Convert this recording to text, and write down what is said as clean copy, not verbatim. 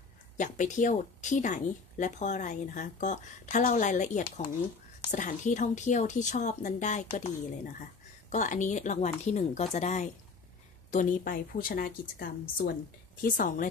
อยากไปเที่ยวที่ไหนและเพราะอะไรนะคะ ก็ถ้าเล่ารายละเอียดของสถานที่ท่องเที่ยวที่ชอบนั้นได้ก็ดีเลยนะคะ ก็อันนี้รางวัลที่ 1 ก็จะได้ ตัวนี้ไปผู้ชนะกิจกรรมส่วนที่ 2 และ